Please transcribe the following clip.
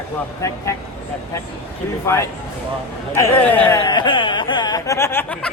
แท็กแท็กแท็กแท็กคิมไฟ